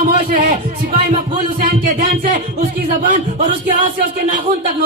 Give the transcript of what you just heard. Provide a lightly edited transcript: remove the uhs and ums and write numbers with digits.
खामोश रहे। सिपाही मकबूल हुसैन के ध्यान से उसकी जबान और उसके हाथ से उसके नाखून तक।